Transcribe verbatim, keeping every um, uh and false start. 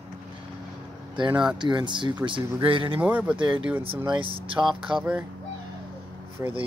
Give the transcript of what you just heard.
They're not doing super, super great anymore, but they're doing some nice top cover for the